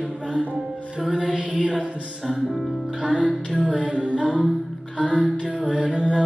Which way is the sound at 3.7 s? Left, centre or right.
Right.